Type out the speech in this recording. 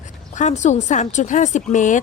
ความสูง 3.50 เมตร